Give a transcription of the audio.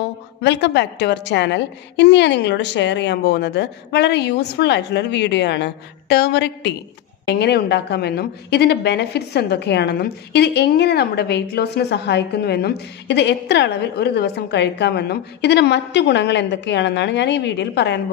Welcome back to our channel. ഇന്ന് ഞാൻ നിങ്ങളോട് ഷെയർ ചെയ്യാൻ പോകുന്നത് വളരെ യൂസ്ഫുൾ ആയിട്ടുള്ളൊരു വീഡിയോ ആണ്. ടേമറിക് ടീ എങ്ങനെ ഉണ്ടാക്കാമെന്നും ഇതിന്റെ ബെനിഫിറ്റ്സ് എന്തൊക്കെയാണെന്നും ഇത് എങ്ങനെ നമ്മുടെ വെയിറ്റ് ലോസിന് സഹായിക്കുന്നുവെന്നും ഇത് എത്ര അളവിൽ ഒരു ദിവസം കഴിക്കാമെന്നും ഇതിന്റെ മറ്റു ഗുണങ്ങൾ എന്തൊക്കെയാണെന്നാണ് ഞാൻ ഈ വീഡിയോയിൽ പറയാൻ.